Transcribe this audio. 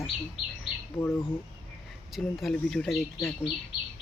বড় হোক। চলুন তাহলে ভিডিওটা দেখতে থাকুন।